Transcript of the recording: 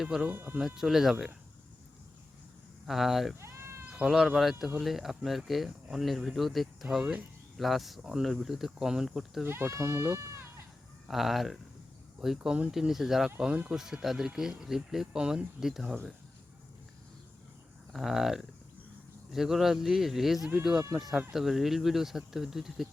পরেও আপনার চলে যাবে। আর ফলোয়ার বাড়াইতে হলে আপনাকে অন্যের ভিডিও দেখতে হবে, প্লাস অন্যের ভিডিওতে কমেন্ট করতে হবে গঠনমূলক। আর ওই কমেন্টের নিচে যারা কমেন্ট করছে তাদেরকে রিপ্লাই কমেন্ট দিতে হবে। আর regularly reels video আপনার ছাড়তে হবে, রিল ভিডিও ছাড়তে হবে 2 থেকে।